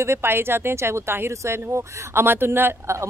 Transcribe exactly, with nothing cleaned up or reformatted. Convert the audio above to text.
हुए पाए जाते हैं, चाहे वो ताहिर हुसैन हो, अमातुल्लाह।